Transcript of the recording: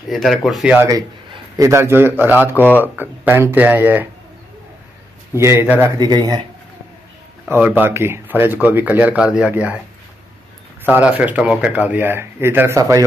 इधर कुर्सी आ गई, इधर जो रात को पहनते हैं ये इधर रख दी गई हैं। और बाकी फ्रिज को भी क्लियर कर दिया गया है, सारा सिस्टम ओके कर दिया है। इधर सफाई।